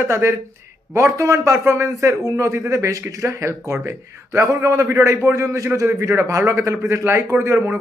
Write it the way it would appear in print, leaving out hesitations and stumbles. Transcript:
তাদের বর্তমান পারফরমেন্সের উন্নতিতে বেশ কিছুটা হেল্প করবে। তো এখনকার মতো ভিডিওটা এই পর্যন্ত ছিল। যদি ভিডিওটা ভালো লাগে তাহলে প্লিজ লাইক করে দিও, আর মনে